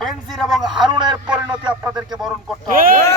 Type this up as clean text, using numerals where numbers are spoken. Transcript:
বেনজির এবং হারুনের পরিণতি আপনাদেরকে বরণ করতে হবে।